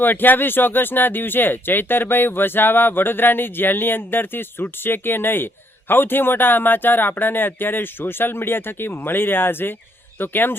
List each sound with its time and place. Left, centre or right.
0.0 s speech: left